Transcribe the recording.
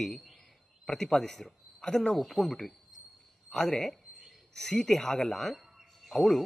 ಪ್ರತಿಪಾದಿಸಿದರು. ಅದನ್ನು ನಾವು ಒಪ್ಕೊಂಡ್ಬಿಟ್ವಿ. ಆದರೆ ಸೀತೆ ಹಾಗಲ್ಲ, ಅವಳು.